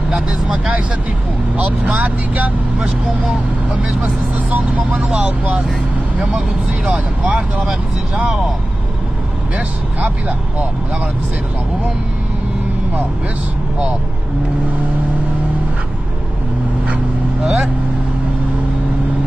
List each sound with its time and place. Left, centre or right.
0.1 s speech: right
2.0 s speech: right
4.0 s speech: right
6.1 s speech: right
17.4 s speech: centre